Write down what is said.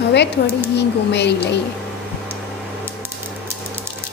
હવે થોડી હિંગ ઉમેરી લઈએ.